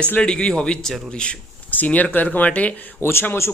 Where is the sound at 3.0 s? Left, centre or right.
Left.